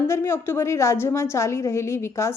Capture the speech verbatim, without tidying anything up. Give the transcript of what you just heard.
પંદરમી ઓક્ટોબરે રાજ્યમાં ચાલી રહેલી વિકાસ.